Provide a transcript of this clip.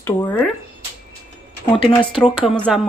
Ontem nós trocamos a